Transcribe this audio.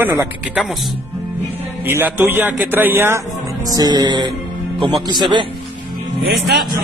Bueno, la que quitamos. Y la tuya que traía, como aquí se ve. Esta.